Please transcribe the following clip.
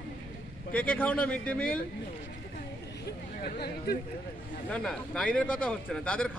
কে কে খাও না mid day meal? না না, নাইনের কথা হচ্ছে না, তাদের।